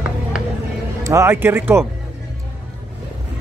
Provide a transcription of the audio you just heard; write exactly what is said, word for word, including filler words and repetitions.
Ay, qué rico.